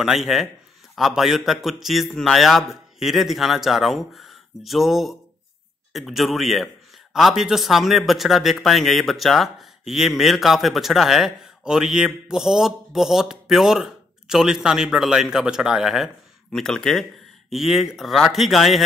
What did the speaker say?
बनाई है। आप भाइयों तक कुछ चीज़ नायाब हीरे दिखाना चाह रहा हूँ जो एक जरूरी है। आप ये जो सामने बछड़ा देख पाएंगे, ये बच्चा, ये मेल काफ है, बछड़ा है और ये बहुत बहुत pure Cholistani blood line का बछड़ा आया है निकल के। ये राठी गाय है।